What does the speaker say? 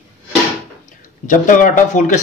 जब तक आटा फूल के।